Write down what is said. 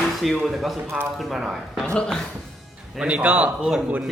ชิลๆแต่ก็สุภาพขึ้นมาหน่อย วันนี้ก็ขอบคุณ